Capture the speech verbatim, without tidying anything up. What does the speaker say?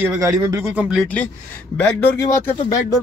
है गाड़ी में बिल्कुल completely. Back door की बात करें तो बैक डोर।